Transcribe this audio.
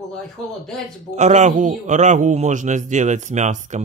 Була, і холодець був. Рагу, їв. Рагу можно сделать с мяском.